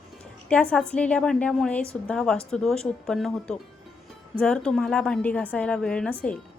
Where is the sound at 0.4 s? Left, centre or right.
Centre.